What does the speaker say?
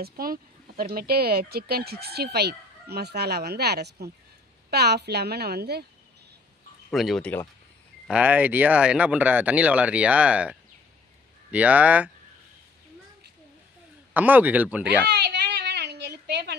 Spoon, அப்புறமேட்டு chicken 65 masala வந்து அரை ஸ்பூன். இப்போ ஆஃப் லெமனை வந்து புழிஞ்சு ஊற்றிக்கலாம். ஹாய் தியா, என்ன பண்ணுற? தண்ணியில் விளாட்றியா? தியா, அம்மாவுக்கு ஹெல்ப் பண்ணுறியா? வேணாம் வேணாம், நீங்கள் பே பண்ண.